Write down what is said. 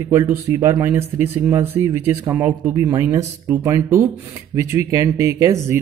Equal to C bar minus 3 sigma C, which is come out to be minus 2.2, which we can take as